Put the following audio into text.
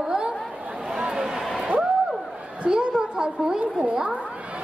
여러분? 오! 뒤에도 잘 보이세요?